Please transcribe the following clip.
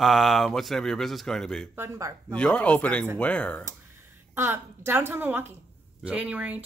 What's the name of your business going to be? Bud and Barb. You're opening Wisconsin. Where? Downtown Milwaukee. Yep. January.